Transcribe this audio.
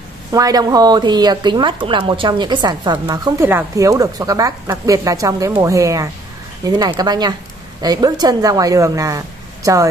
Ngoài đồng hồ thì kính mắt cũng là một trong những cái sản phẩm mà không thể là thiếu được cho các bác, đặc biệt là trong cái mùa hè như thế này các bác nha. Đấy, bước chân ra ngoài đường là trời.